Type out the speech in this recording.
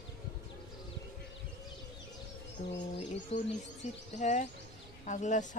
तो ये तो निश्चित है अगला।